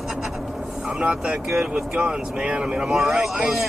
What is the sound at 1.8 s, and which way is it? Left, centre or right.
Speech, right.